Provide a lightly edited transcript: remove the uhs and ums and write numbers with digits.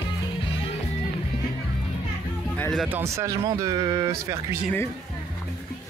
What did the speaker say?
Elles attendent sagement de se faire cuisiner.